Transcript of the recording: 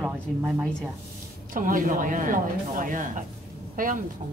來字，唔係米字啊？從何而來啊？來啊！係佢有唔同。